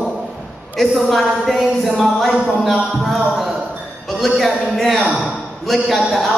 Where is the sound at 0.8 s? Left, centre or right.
Centre.